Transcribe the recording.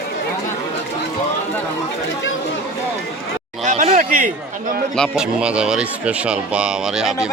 Na ma jabar special, ba, bare habi.